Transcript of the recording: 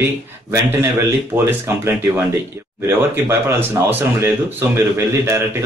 వెంటనే వెళ్ళి police complaint ఇవ్వండి. మీరు ఎవరికి భయపడాల్సిన అవసరం లేదు. సో మీరు వెళ్ళి డైరెక్ట్ గా